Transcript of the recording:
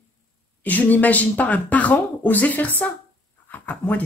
Je n'imagine pas un parent oser faire ça. À moins.